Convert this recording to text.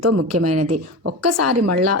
ముఖ్యమైనది. ఒక్కసారి మళ్ళా.